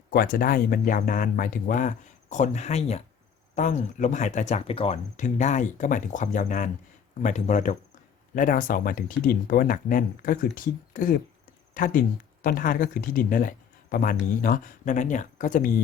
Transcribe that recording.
กว่าจะได้มันยาวนาน หมายถึงว่าคนให้อ่ะ ต้องล้มหายตายจากไปก่อน ถึงได้ก็หมายถึงความยาวนาน หมายถึงมรดก และดาวเสาร์หมายถึงที่ดินแปลว่าหนักแน่นก็คือ ธาตุดินต้นธาตุก็คือที่ดินนั่นแหละ ประมาณนี้เนาะดังนั้นเนี่ยก็จะมี